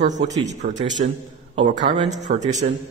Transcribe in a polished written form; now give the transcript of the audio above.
Overvoltage protection, overcurrent protection,